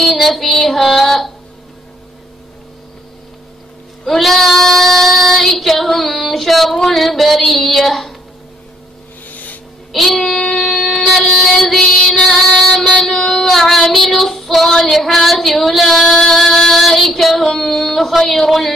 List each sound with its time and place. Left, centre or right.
0.0 s child singing: centre
4.0 s child singing: centre
9.3 s a sound: left
9.9 s child singing: centre
11.3 s music: centre
12.9 s child singing: centre
16.3 s music: centre
16.7 s child singing: centre